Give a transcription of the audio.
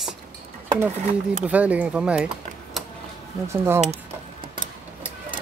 Gewoon even die beveiliging van mij. Niks aan de hand.